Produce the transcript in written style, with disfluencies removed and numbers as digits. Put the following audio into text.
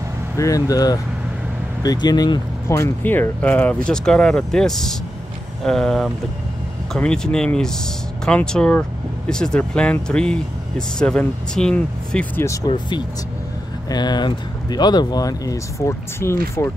We're in the beginning point here. We just got out of this. The community name is Contour. This is their plan 3. It's 1750 square feet, and the other one is 1414.